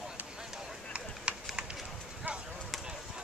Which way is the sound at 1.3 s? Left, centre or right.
Right.